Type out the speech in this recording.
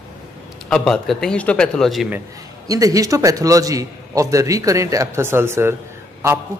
अब बात करते हैं हिस्टोपैथोलॉजी में। In the histopathology of the recurrent aphthous ulcer आपको